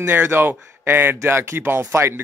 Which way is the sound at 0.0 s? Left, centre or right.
Right.